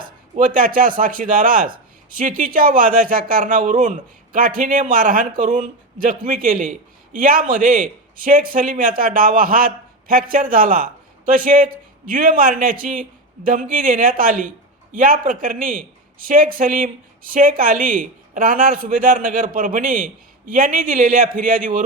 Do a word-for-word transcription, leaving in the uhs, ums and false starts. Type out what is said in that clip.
व त्याच्या साक्षीदारास शेतीच्या वादाच्या कारणावरून काठीने मारहाण करून जखमी केले. यामध्ये शेख सलीम याचा डावा हात फ्रॅक्चर झाला, तसेच जीवे मारण्याची धमकी देण्यात आली. या प्रकरणी शेख सलीम शेख अली, राहणार सुभेदार नगर, परभणी यांनी दिलेल्या फिर्यादीवरून.